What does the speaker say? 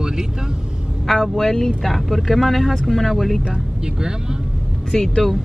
Abuelita? Abuelita. ¿Por qué manejas como una abuelita? Your grandma? Sí, tú.